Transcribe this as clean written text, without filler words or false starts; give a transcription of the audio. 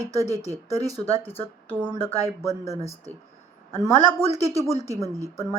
इथं देते तरीसुद्धा तिचं तोंड काय बंद नसते. आणि मला बोलती ती बोलती म्हणली पण.